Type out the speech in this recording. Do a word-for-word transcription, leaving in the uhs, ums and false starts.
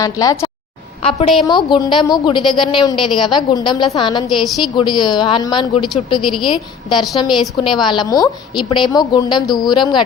దాంట్లో. అప్పుడేమో గుండము గుడి దగ్గరనే ఉండేది కదా, గుండంలో స్నానం చేసి గుడి హనుమాన్ గుడి చుట్టూ తిరిగి దర్శనం చేసుకునే వాళ్ళము. ఇప్పుడేమో గుండం దూరం.